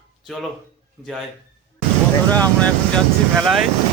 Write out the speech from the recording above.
চলো যাই। বন্ধুরা, আমরা এখন যাচ্ছি মেলায়।